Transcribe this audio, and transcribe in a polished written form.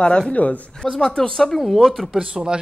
Maravilhoso. Mas, Matheus, sabe um outro personagem